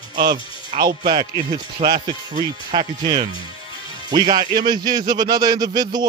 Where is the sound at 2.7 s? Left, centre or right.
Centre.